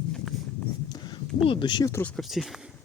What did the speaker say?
Були дощі в Трускавці.